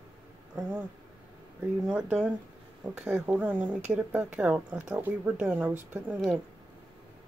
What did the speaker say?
Are you not done? Okay, hold on. Let me get it back out. I thought we were done. I was putting it up.